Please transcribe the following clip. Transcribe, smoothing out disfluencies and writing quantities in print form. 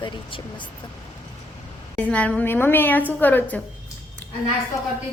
કરી છે મસ્ત. મારા મમ્મી, મમ્મી, અહીંયા શું કરો છો? નાસ્તો કરતી.